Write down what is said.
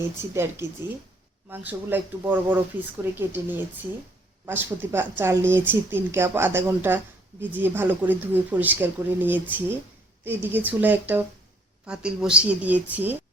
নিয়েছি 1.5 কেজি। মাংসগুলো একটু বড় বড় পিস করে কেটে নিয়েছি। বাসমতি চাল নিয়েছি 3 কাপ, আধা ঘন্টা ভিজিয়ে ভালো করে ধুয়ে পরিষ্কার করে নিয়েছি। তো এদিকে চুলায় একটা পাতিল বসিয়ে দিয়েছি।